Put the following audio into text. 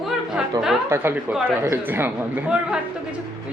আর টগরটা খালি করতে হয়েছে আমাদের। ওর ভাত তো কিছু।